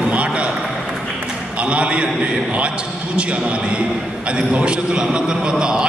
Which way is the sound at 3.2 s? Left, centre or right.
Right.